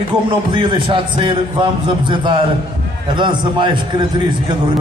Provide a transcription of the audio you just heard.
E como não podia deixar de ser, vamos apresentar a dança mais característica do